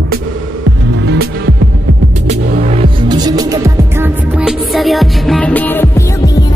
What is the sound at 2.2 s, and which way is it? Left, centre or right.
Music, centre.